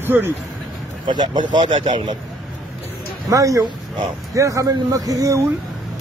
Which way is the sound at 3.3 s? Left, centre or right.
Right.